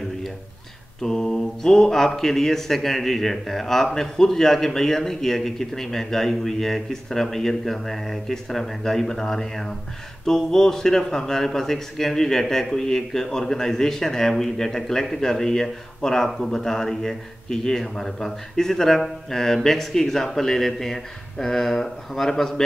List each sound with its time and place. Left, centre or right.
1.0 s speech: centre